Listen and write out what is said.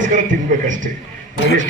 ತಿನ್ಬೇಕಷ್ಟೇ. ನಾವೆಷ್ಟು.